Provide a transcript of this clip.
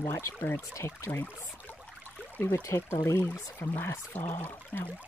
Watch birds take drinks. We would take the leaves from last fall, now.